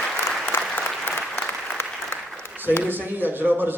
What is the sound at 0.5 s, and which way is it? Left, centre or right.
Applause, left.